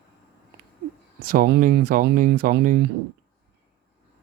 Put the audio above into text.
21 21 21